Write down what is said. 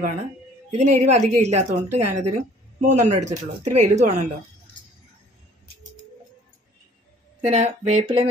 ആണ്. ഇതിന് എരിവ് അധികം ഇല്ലാത്തതുകൊണ്ട് ഞാനിതൊരു 3 എണ്ണം എടുത്തിട്ടുള്ളൂ. ഇത്തിരി വലുതുമാണല്ലോ. ഇതിന് വേപ്പില.